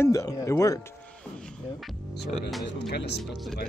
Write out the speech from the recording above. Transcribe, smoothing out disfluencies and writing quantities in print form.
Though. Yeah, it worked. Yeah. Sort of. It kind of split the